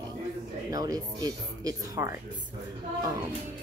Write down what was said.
Notice it's hearts.